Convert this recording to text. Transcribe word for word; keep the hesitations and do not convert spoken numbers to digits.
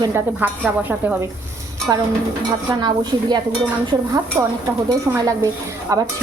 ওখানটাতে ভাতটা বসাতে হবে, কারণ ভাতটা না বসিয়ে দিলে এতগুলো মানুষের ভাত তো অনেকটা হতেও সময় লাগবে। আবার।